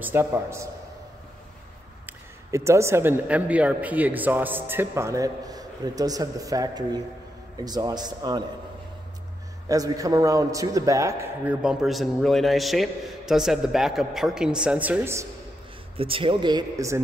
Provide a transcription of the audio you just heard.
Step bars. It does have an MBRP exhaust tip on it, but it does have the factory exhaust on it. As we come around to the back, rear bumper's in really nice shape. It does have the backup parking sensors. The tailgate is in